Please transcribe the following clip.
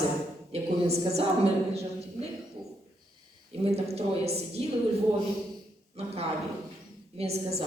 Яку він сказав, він жартівник був. І ми так троє сиділи у Львові на каві. І він сказав.